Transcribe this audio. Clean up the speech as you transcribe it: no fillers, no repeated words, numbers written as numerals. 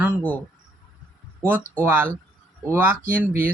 Kanungo, Kotwal, Joaquin B.